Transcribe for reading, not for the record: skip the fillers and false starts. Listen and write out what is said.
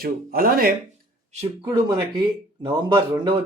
అలానే శుక్రుడు మనకి నవంబర్ 2వ.